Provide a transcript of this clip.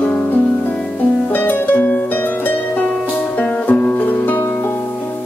(no speech)